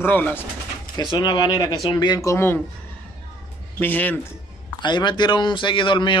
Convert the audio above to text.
Rolas, que son habaneras, que son bien común. Mi gente, ahí me tiró un seguidor mío.